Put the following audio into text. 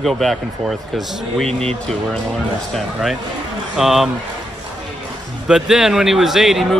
Go back and forth because we need to. We're in the learner's tent, right? But then when he was 8, he moved.